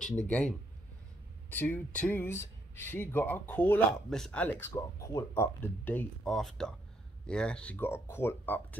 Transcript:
The game. 2 twos. She got a call up. Miss Alex got a call up the day after. Yeah, she got a call up to